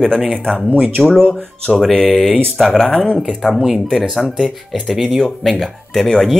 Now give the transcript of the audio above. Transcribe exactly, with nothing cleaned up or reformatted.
Que también está muy chulo sobre Instagram, que está muy interesante este vídeo. Venga, te veo allí.